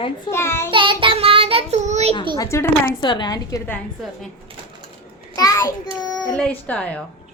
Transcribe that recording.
Achuttan thanks പറഞ്ഞേ, ആന്റിക്കൊരു thanks പറഞ്ഞേ. എല്ലാം ഇഷ്ടമായോ?